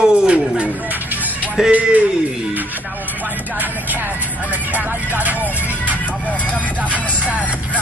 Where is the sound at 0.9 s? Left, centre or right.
Right.